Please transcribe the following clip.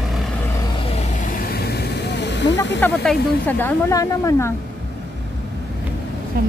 May nakita ba tayo doon sa daan? Wala naman ah.